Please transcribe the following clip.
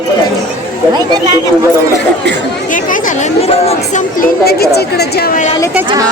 ते काय झालं, मिरवणूक संपली, लगेच इकडे जेवायला आले त्याच्या.